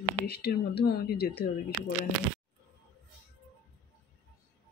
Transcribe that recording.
বৃষ্টির মধ্যেও আমাকে যেতে হবে, কিছু করার নেই।